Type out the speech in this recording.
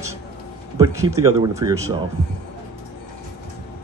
But keep the other one for yourself.